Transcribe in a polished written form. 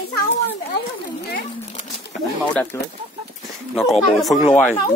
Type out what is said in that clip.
Màu đẹp rồi. Nó có bốn phân loài.